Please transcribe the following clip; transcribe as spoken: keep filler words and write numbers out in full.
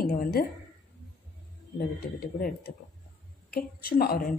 நீங்கள் வந்து உள்ள விட்டு விட்டு கூட எடுத்துக்கலாம். ஓகே, சும்மா ஒரு ரெண்டு.